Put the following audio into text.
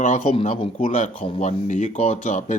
ราคมนะผมคู่แรกของวันนี้ก็จะเป็น